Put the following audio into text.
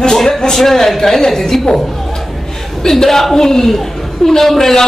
¿No será de Al Qaeda este tipo? Vendrá un hombre en la